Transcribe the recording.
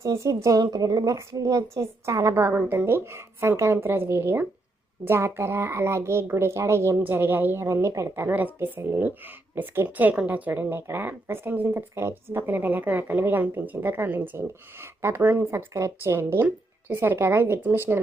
వచ్చేసి giant wheel. Next video వచ్చేసి చాలా బాగుంటుంది. సంక్రాంతి రోజు వీడియో, జాతర అలాగే గుడికాడ ఏం జరిగాయి అవన్నీ పెడతాను. రెసిపీస్ అన్నీ ఇప్పుడు స్కిప్ చేయకుండా చూడండి. ఇక్కడ first time subscribe చేసి పక్కన బెల్ ఐకాన్ నొక్కండి. వీడియో అనిపించిందో కామెంట్ చేయండి, తప్పకుండా సబ్స్క్రైబ్ చేయండి. చూసారు కదా, ఇది ఎగ్జిబిషన్.